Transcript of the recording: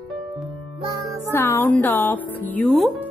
Sound of U.